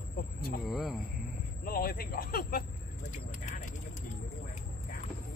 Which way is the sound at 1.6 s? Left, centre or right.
Left.